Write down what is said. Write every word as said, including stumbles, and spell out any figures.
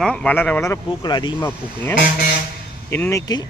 வளர வளர பூக்கள் அதிகமாக பூக்குங்க. இன்றைக்கி.